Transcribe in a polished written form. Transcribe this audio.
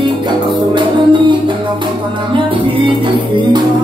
A sua melaninha, ela volta na minha vida e fica.